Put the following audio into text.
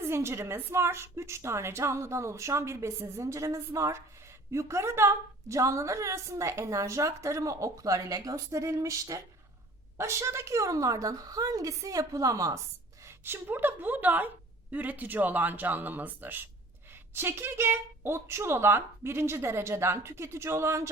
Zincirimiz var. 3 tane canlıdan oluşan bir besin zincirimiz var. Yukarıda canlılar arasında enerji aktarımı oklar ile gösterilmiştir. Aşağıdaki yorumlardan hangisi yapılamaz? Şimdi burada buğday üretici olan canlımızdır. Çekirge otçul olan, birinci dereceden tüketici olan.